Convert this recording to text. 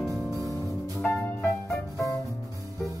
(no speech)